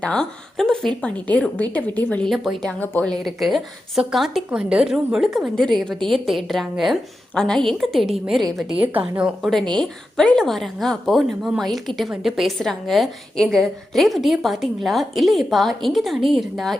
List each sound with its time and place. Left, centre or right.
0.0 s a woman's voice: centre
1.3 s a woman's voice: centre
2.2 s a woman's voice: centre
5.5 s a woman's voice: centre
7.3 s a woman's voice: centre
8.7 s a woman's voice: centre
9.2 s a woman's voice: centre